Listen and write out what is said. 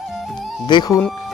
দেখুন।